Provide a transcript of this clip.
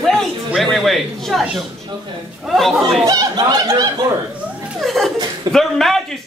Wait! Wait, wait, wait. Shush. Okay. Call police. Not your course. Their Majesty.